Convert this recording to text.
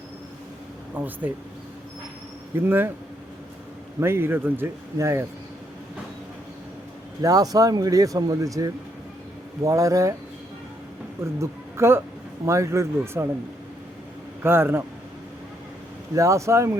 നമസ്തേ. ഇന്ന് മെയ് 25 ഞായർ. ലാസ മീഡിയയെ സംബന്ധിച്ച് വളരെ ഒരു ദുഃഖമായിട്ടുള്ളൊരു ദിവസമാണ്. കാരണം ലാസ.